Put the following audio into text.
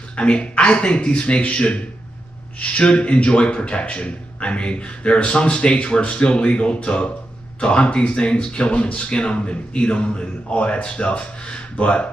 I mean, I think these snakes should enjoy protection. I mean, there are some states where it's still legal to hunt these things, kill them and skin them and eat them and all that stuff. But